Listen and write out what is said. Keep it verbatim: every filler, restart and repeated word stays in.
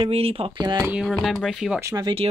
They're really popular. You remember if you watched my video.